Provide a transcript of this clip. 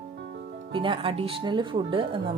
പിന്നെ additional food.